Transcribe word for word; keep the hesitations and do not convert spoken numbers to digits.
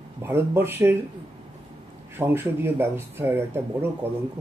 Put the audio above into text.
ভারতবর্ষের সংসদীয় ব্যবস্থার একটা বড় কলঙ্ক।